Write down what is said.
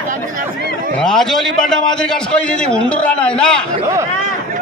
రాజోలి బండ మాదిరి కలుసుకో. ఇది ఉండురా నాయనా.